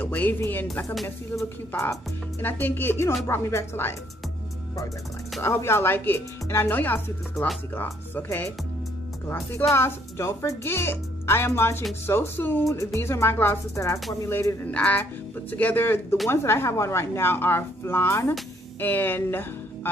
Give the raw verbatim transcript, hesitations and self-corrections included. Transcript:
Wavy and like a messy little cute bob. And I think it, you know, it brought me back to life. Brought me back to life. So I hope y'all like it. And I know y'all see this glossy gloss, okay? Glossy gloss. Don't forget, I am launching so soon. These are my glosses that I formulated and I put together. The ones that I have on right now are Flan and